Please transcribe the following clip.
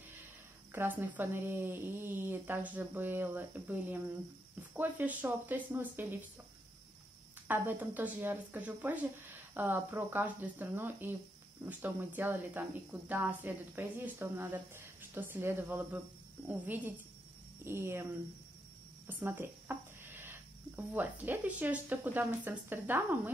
красных фонарей, и также были в кофешоп, то есть мы успели все. Об этом тоже я расскажу позже, про каждую страну и что мы делали там, и куда следует пойти, что надо, что следовало бы увидеть и посмотреть. Вот, следующее, что куда мы с Амстердама, мы